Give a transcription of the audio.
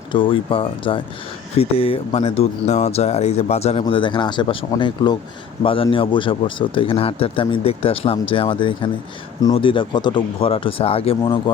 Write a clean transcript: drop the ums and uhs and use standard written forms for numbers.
একটু ওই পাওয়া যায়, ফ্রিতে মানে দুধ নেওয়া যায়। আর এই যে বাজারের মধ্যে দেখেন আশেপাশে অনেক লোক বাজার নিয়ে বসে পড়ছে। তো এখানে হাঁটতে হাঁটতে আমি দেখতে আসলাম যে আমাদের এখানে নদীটা কতটুকু ভরাট হয়েছে। আগে মনে।